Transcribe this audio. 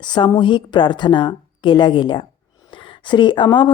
सामूहिक प्रार्थना केल्या गेल्या. श्री अमा.